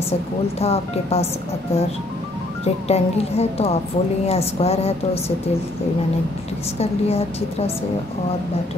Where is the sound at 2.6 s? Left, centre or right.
Left.